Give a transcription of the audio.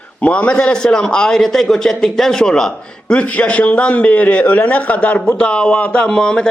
Muhammed Aleyhisselam ahirete göç ettikten sonra 3 yaşından beri ölene kadar bu davada Muhammed